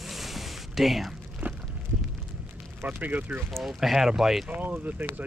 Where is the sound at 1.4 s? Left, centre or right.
Right.